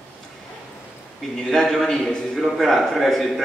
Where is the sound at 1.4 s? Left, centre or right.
Centre.